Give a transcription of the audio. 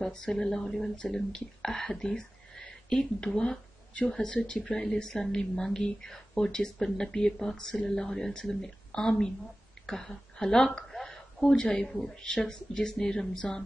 पाक सल्लल्लाहु अलैहि वसल्लम की अहदीस, एक दुआ जो हज़रत जिब्राइल अलैहिस्सलाम ने मांगी और जिस पर नबी पाक सल्लल्लाहु अलैहि वसल्लम ने आमीन कहा। हलाक हो जाए वो शख्स जिसने रमज़ान।